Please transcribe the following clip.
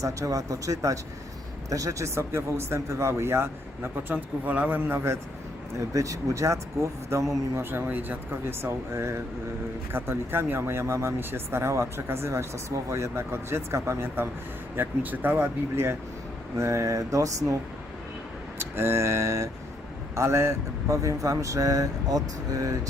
Zaczęła to czytać. Te rzeczy stopniowo ustępywały. Ja na początku wolałem nawet być u dziadków w domu, mimo że moi dziadkowie są katolikami, a moja mama mi się starała przekazywać to słowo jednak od dziecka. Pamiętam, jak mi czytała Biblię do snu. Ale powiem wam, że od